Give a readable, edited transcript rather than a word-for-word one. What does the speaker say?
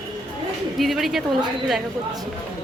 দিদি বাড়ি গিয়ে তোমাদের সাথে দেখা করছি।